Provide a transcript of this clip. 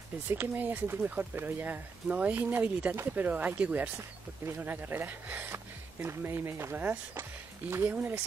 Pensé que me iba a sentir mejor, pero ya no es inhabilitante, pero hay que cuidarse porque viene una carrera en un mes y medio más y es una lesión.